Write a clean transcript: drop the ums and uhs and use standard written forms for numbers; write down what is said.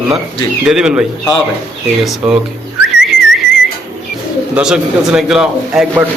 না? জি। দিয়ে দিবেন ভাই? হ্যাঁ ভাই। ঠিক আছে, ওকে। দর্শক দেখতে পাচ্ছেন একজোড়া একবার।